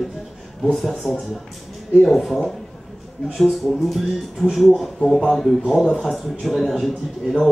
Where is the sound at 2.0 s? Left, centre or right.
Centre.